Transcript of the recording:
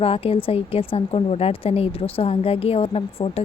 ಆ ಕೆಲಸ ಈ ಕೆಲಸ ಅಂದ್ಕೊಂಡು ಓಡಾಡ್ತಾನೆ ಇದ್ದರು. ಸೊ ಹಾಗಾಗಿ ಅವ್ರು ನಮ್ಗೆ ಫೋಟೋ.